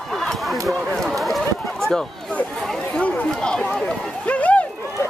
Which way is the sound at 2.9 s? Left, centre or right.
Centre.